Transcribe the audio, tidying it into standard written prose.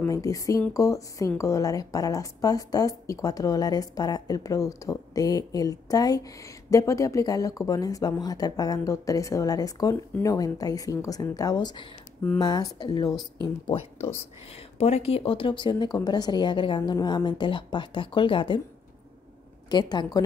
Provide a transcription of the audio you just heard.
25, $5 para las pastas y $4 para el producto de el Tide. Después de aplicar los cupones vamos a estar pagando $13 con 95 centavos más los impuestos. Por aquí otra opción de compra sería agregando nuevamente las pastas Colgate que están con